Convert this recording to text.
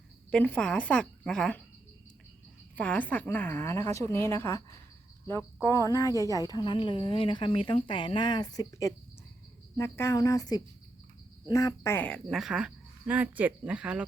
เป็นฝาสักนะคะ ฝาสักหนานะคะ ชุดนี้นะคะ แล้วก็หน้าใหญ่ ๆ ทั้งนั้นเลยนะคะ มีตั้งแต่หน้า 11 หน้า 9 หน้า 10 หน้า 8 นะคะ หน้า 7 นะคะแล้ว